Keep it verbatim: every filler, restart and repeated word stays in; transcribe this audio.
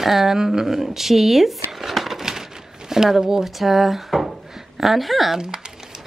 Um, cheese, another water, and ham.